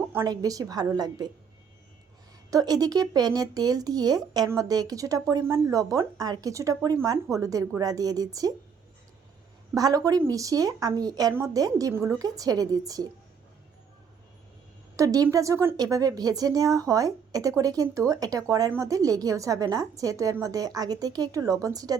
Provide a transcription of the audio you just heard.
অনেক বেশি ভালো লাগবে। তো এদিকে প্যানে তেল দিয়ে এর মধ্যে কিছুটা পরিমাণ লবণ আর কিছুটা পরিমাণ হলুদের গুঁড়া দিয়ে দিচ্ছি। ভালো করে মিশিয়ে আমি এর মধ্যে ডিমগুলোকে ছেড়ে দিচ্ছি। তো ডিমটা যখন এভাবে ভেজে নেওয়া হয়, এতে করে কিন্তু এটা কড়াইয়ের মধ্যে লেগেও যাবে না, যেহেতু এর মধ্যে আগে থেকে একটু লবণ ছিটা।